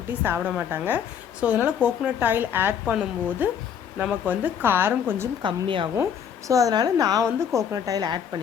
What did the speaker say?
சாப்பிட மாட்டாங்க. ஸோ அதனால் coconut oil add பண்ணும்போது நமக்கு வந்து காரம் கொஞ்சம் கம்மியாகும். ஸோ அதனால் நான் வந்து coconut oil add பண்ணி.